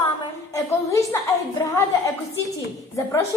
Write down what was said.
Екологічна агітбригада «Екосіті» запрошує.